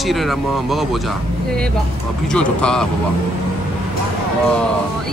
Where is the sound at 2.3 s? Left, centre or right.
Centre.